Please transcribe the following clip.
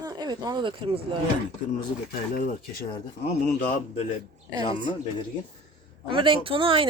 Ha, evet, onda da kırmızılar var. Yani kırmızı detaylar var köşelerde. Ama bunun daha böyle canlı, belirgin. Ama renk tonu aynı.